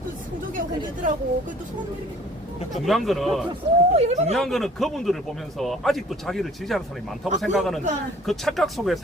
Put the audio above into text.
그 성조기하고 흔들더라고. 그또 손 이렇게. 중요한 거는 그분들을 보면서 아직도 자기를 지지하는 사람이 많다고 생각하는 그러니까. 그 착각 속에.